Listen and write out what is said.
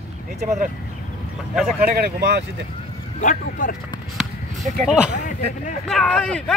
नीचे मत रख, ऐसे खड़े खड़े घुमा सीधे। घट ऊपर।